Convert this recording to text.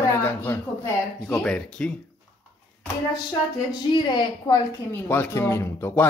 Ora i coperchi. I coperchi. E lasciate agire qualche minuto. Qualche minuto.